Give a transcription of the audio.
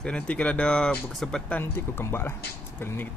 So nanti kalau ada berkesempatan nanti aku akan buat lah. So, kali ni.